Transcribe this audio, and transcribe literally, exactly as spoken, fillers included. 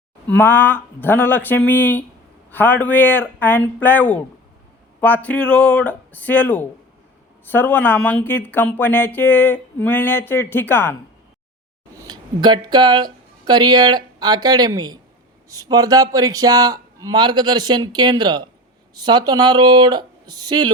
मा Dhanlaxmi hardware and plywood, Pathri road, Selu. सर्व नामांकित कंपन्याचे मिळण्याचे ठिकाण. गटकळ करिअर अकॅडमी, स्पर्धा परीक्षा मार्गदर्शन केंद्र, सातोना रोड, सेलू.